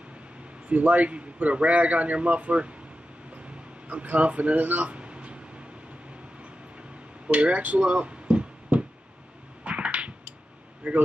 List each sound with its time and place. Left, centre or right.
0.7 s a man's voice: right
3.8 s a man's voice: right
4.8 s a sound: right
7.2 s speech: right
9.7 s a sound: right
10.8 s a man's voice: right